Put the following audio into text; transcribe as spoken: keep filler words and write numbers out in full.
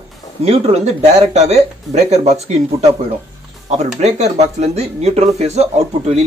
Neutral வந்து டைரெக்டாகவே breaker பாக்ஸ்க்கு இன்புட்டாக போயிடும். அப்புறம் பிரேக்கர் பாக்ஸ்லேருந்து நியூட்ரலும் ஃபேஸும் அவுட்புட் வெளியில்.